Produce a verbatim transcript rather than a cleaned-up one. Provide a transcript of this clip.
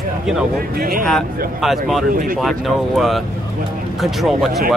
You know, we have, as modern people, have no uh, control whatsoever.